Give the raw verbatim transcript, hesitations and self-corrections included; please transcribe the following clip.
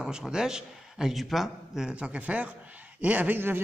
Rosh Chodesh, avec du pain, de, tant qu'à faire, et avec de la viande.